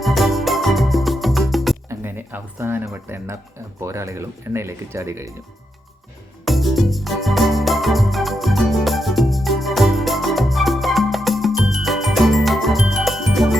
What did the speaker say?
അങ്ങനെ അവസാനവട്ട എണ്ണ പോരാളികളും എണ്ണയിലേക്ക് ചാടി കഴിഞ്ഞു.